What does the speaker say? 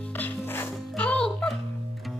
Aray ko.